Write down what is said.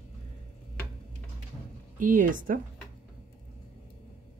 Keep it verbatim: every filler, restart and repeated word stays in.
Y esta.